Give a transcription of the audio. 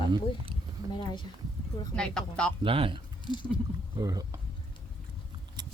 อุ้ยไม่ได้ใช่พูด ในตอกตอก ได้ เออ